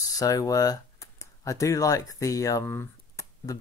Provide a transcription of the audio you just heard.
So I do like the